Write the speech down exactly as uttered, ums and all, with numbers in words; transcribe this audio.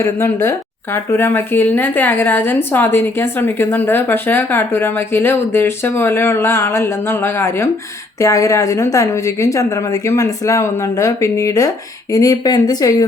വരുന്നുണ്ട്. കാട്ടൂരാൻ വക്കീലിനെ ത്യാഗരാജൻ സ്വാധീനിക്കാൻ ശ്രമിക്കുന്നുണ്ട്. പക്ഷേ കാട്ടൂരാൻ വക്കീൽ ഉദ്ദേശിച്ച പോലെയുള്ള ആളല്ലെന്നുള്ള കാര്യം ത്യാഗരാജനും തനൂജയ്ക്കും ചന്ദ്രമതിക്കും മനസ്സിലാവുന്നുണ്ട്. പിന്നീട് ഇനിയിപ്പോൾ എന്ത് ചെയ്യും?